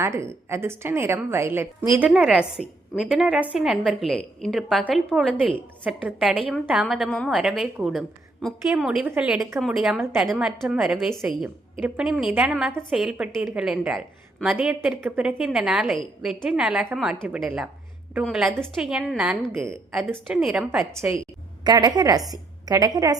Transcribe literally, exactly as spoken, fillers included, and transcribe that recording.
ஆறு. அதிர்ஷ்ட நிறம் வயலட். மிதுன ராசி. மிதுன ராசி நண்பர்களே, இன்று பகல் பொழுதில் சற்று தடையும் தாமதமும் வரவே கூடும். முக்கிய முடிவுகள் எடுக்க முடியாமல் தடுமாற்றம் வரவே செய்யும். இருப்பினும் நிதானமாக செயல்பட்டீர்கள் என்றால் மதியத்திற்கு பிறகு இந்த நாளை வெற்றி நாளாக மாற்றிவிடலாம். இன்று உங்கள் அதிர்ஷ்ட எண் நான்கு. அதிர்ஷ்ட நிறம் பச்சை. கடகராசி. கடகராசி.